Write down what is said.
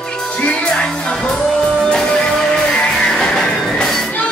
Chỉ anh mà thôi.